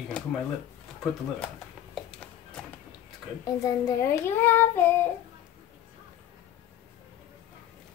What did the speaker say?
You can put the lid on. It's good. And then there you have it.